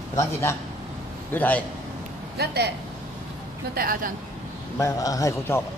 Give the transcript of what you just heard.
ภาษาอังกฤษนะหรือไทย แล้วแต่อาจารย์ ไม่ให้เขาชอบ